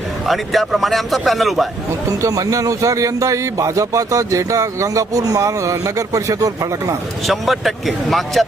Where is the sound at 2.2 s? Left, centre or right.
Right.